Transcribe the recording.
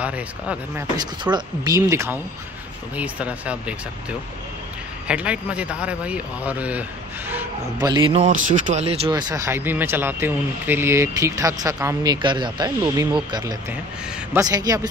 है इसका। अगर मैं आपको इसको थोड़ा बीम दिखाऊं तो भाई इस तरह से आप देख सकते हो। हेडलाइट मज़ेदार है भाई। और बलेनो और स्विफ्ट वाले जो ऐसा हाई बीम में चलाते हैं उनके लिए ठीक ठाक सा काम ये कर जाता है, लो बीम वो कर लेते हैं। बस है कि आप इस